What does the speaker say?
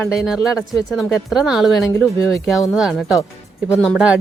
കണ്ടെയ്നറിൽ അടച്ചു വെച്ചാൽ നമുക്ക് എത്ര നാൾ വേണമെങ്കിലും ഉപയോഗിക്കാവുന്നതാണ് കേട്ടോ. ഇപ്പം നമ്മുടെ